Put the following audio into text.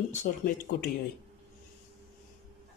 सुर्ख मिर्च कुटी हुई।